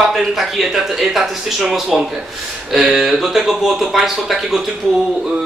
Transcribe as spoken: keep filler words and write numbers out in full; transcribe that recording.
Ten taki etat, etatystyczną osłonkę. Do tego było to państwo takiego typu.